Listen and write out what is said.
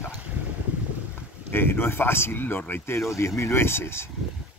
No es fácil, lo reitero 10.000 veces.